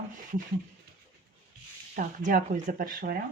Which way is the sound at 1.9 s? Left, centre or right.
Right.